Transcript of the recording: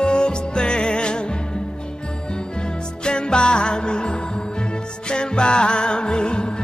Stand by me, stand by me.